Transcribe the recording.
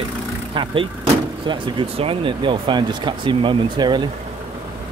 Happy, so that's a good sign, isn't it? The old fan just cuts in momentarily.